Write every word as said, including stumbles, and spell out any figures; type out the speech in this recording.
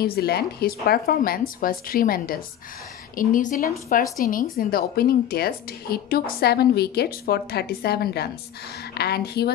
New Zealand, his performance was tremendous. In New Zealand's first innings in the opening test, he took seven wickets for thirty-seven runs and he was